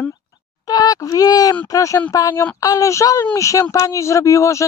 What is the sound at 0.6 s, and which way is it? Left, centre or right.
Speech, left.